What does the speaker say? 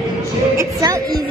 It's so easy.